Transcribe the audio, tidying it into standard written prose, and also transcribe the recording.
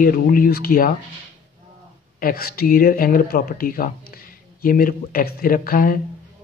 ये rule use किया exterior angle property का। ये मेरे को x दे रखा है।